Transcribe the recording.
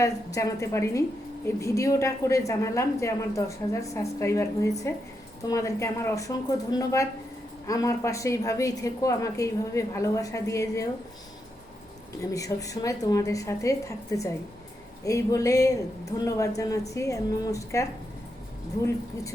জানাতে পারিনি, এই ভিডিওটা করে জানালাম যে আমার 10,000 সাবস্ক্রাইবার হয়েছে। তোমাদেরকে আমার অসংখ্য ধন্যবাদ। আমার পাশে এইভাবেই থেকো, আমাকে এইভাবে ভালোবাসা দিয়ে যেও। আমি সবসময় তোমাদের সাথে থাকতে চাই, এই বলে ধন্যবাদ জানাচ্ছি আর নমস্কার। ভুল কিছু।